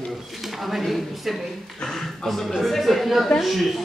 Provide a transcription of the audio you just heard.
А мені себе. 35,6.